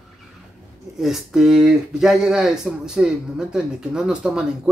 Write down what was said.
Ya llega ese momento en el que no nos toman en cuenta.